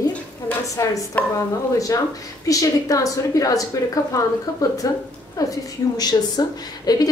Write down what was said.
Hemen servis tabağına alacağım. Pişirdikten sonra birazcık böyle kapağını kapatın. Hafif yumuşasın. Bir de